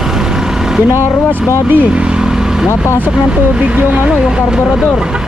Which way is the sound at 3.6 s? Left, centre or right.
Right.